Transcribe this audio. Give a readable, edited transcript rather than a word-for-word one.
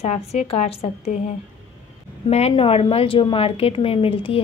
हिसाब से काट सकते हैं। मैं नॉर्मल जो मार्केट में मिलती।